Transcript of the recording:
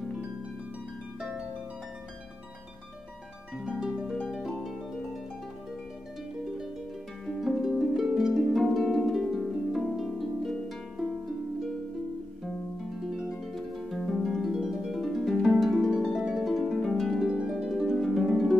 (no speech)